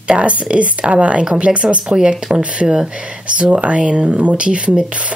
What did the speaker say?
Das ist aber ein komplexeres Projekt und für so ein Motiv mit